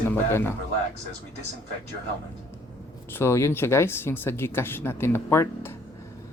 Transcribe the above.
Na mag ano. Relax as we disinfect your helmet. So yun siya guys, yung sa GCash natin na part.